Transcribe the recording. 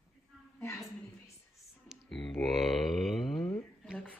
It has many faces. What? I look.